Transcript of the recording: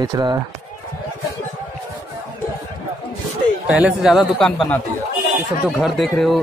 बेच रहा है। पहले से ज़्यादा दुकान बना दिया। ये सब जो घर देख रहे हो।